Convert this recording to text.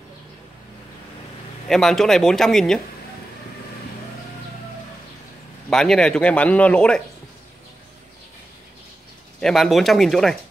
Em bán chỗ này 400.000 nhé. Bán như này chúng em bán lỗ đấy. Em bán 400.000 chỗ này.